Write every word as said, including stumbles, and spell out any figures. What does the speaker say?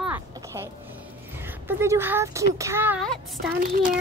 Okay. But they do have cute cats down here.